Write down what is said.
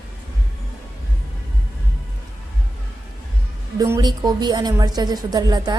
ડુંગળી, કોબી અને મરચાં જે સુધારેલા હતા.